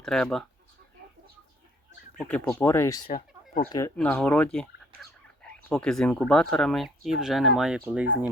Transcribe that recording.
Треба. Поки попораєшся, поки на городі, поки з інкубаторами, і вже немає коли знімати.